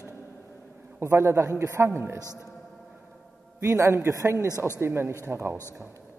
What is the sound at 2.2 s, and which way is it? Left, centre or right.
Speech, left.